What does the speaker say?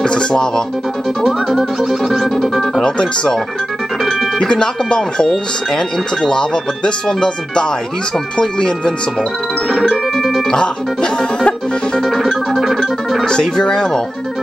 Is this lava? I don't think so. You can knock him down holes and into the lava, but this one doesn't die. He's completely invincible. Ah! Save your ammo.